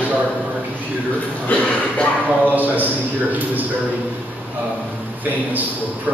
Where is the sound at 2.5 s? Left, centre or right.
Right.